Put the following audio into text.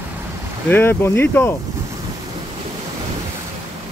Bonito.